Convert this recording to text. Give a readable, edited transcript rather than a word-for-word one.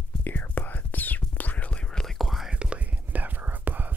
earbuds really, really quietly, never above.